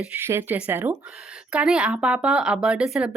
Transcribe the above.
Share చేశారు. కానీ ఆ పాప ఆ బర్త్డే.